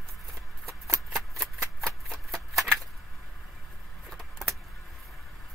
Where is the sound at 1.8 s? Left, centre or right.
Centre.